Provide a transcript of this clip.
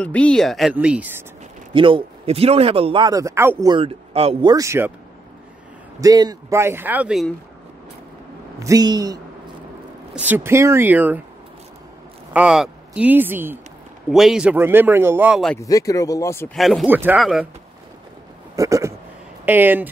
Qalbiyya at least, you know, if you don't have a lot of outward worship, then by having the superior, easy ways of remembering Allah, like dhikr of Allah subhanahu wa ta'ala, and